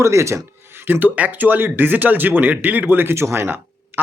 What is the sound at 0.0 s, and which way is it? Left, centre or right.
Speech, right.